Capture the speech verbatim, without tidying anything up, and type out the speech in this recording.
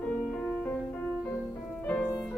(no speech)